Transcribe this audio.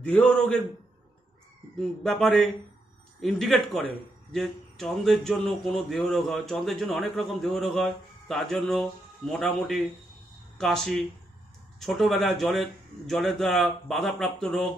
দেহ রোগের ব্যাপারে ইন্ডিকেট করে যে চন্দ্রের জন্য কোনো দেহরোগ হয়। চন্দ্রের জন্য অনেক রকম দেহরোগ হয়, তার জন্য মোটামুটি কাশি, ছোটোবেলায় জলের দ্বারা বাধাপ্রাপ্ত রোগ।